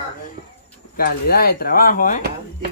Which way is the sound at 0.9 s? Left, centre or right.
Left.